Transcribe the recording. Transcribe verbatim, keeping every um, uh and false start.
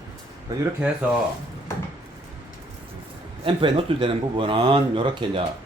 이렇게 해서 앰프에 노출되는 부분은 이렇게 이제.